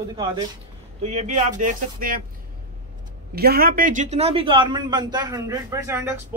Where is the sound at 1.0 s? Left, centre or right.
Centre.